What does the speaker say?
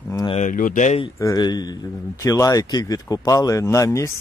людей, тіла яких відкопали на місці.